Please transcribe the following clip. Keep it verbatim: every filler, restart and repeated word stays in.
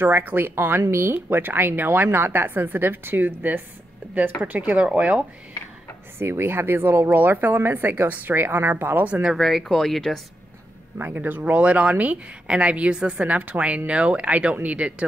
Directly on me, which I know I'm not that sensitive to this, this particular oil. See, we have these little roller filaments that go straight on our bottles, and they're very cool. You just, I can just roll it on me, and I've used this enough to I know I don't need it to.